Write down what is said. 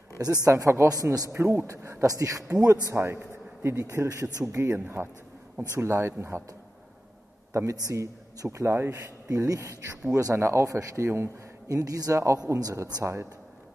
Es ist sein vergossenes Blut, das die Spur zeigt, die die Kirche zu gehen hat und zu leiden hat, damit sie zugleich die Lichtspur seiner Auferstehung in dieser auch unsere Zeit.